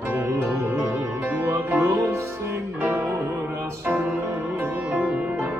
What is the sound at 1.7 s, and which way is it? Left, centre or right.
Music, right.